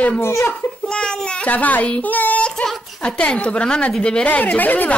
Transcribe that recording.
Ce la fai? Attento, però nonna ti deve reggere. Dove